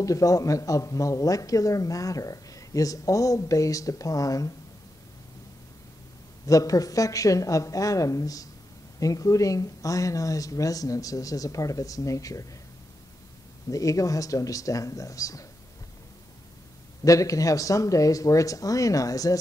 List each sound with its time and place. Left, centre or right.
0.0 s speech: left
6.4 s speech: left
13.7 s speech: left
17.0 s speech: left